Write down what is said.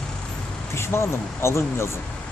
Pişmanım alın yazım.